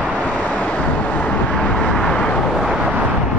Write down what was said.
(no speech)